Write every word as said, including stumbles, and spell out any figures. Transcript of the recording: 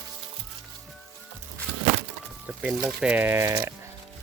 จะเป็นตั้งแต่